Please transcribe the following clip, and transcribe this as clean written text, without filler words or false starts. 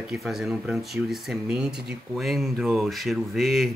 Aqui fazendo um plantio de semente de coentro, cheiro verde.